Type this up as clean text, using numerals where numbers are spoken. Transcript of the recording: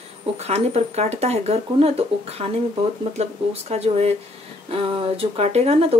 वो खाने पर काटता है गर को ना, तो वो खाने में बहुत मतलब उसका जो है जो काटेगा ना तो।